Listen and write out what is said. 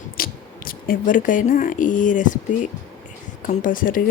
ఎవరికైనా ఈ రెసిపీ కంపల్సరీగా.